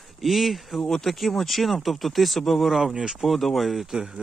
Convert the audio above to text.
І отаким от чином, тобто ти себе виравнюєш по давай.